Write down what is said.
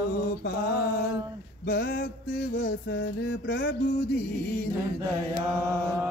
Gopal, भक्त वत्सल प्रभु दीन दयाल।